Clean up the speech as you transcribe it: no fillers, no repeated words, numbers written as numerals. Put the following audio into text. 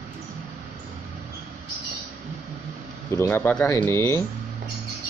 Burung apakah ini?